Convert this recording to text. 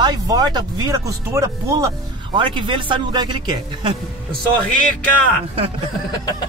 Vai, volta, vira, costura, pula. A hora que vê, ele sai no lugar que ele quer. Eu sou rica!